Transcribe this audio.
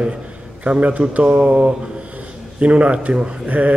Cambia tutto in un attimo.